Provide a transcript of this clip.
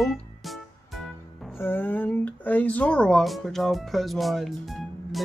And a Zoroark, which I'll put as my